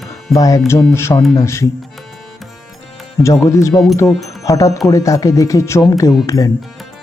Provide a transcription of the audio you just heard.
বা একজন সন্ন্যাসী। জগদীশবাবু তো হঠাৎ করে তাকে দেখে চমকে উঠলেন।